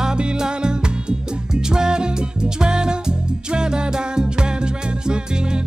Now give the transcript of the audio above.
Babylon, dread, dread, dreader than dread. So be.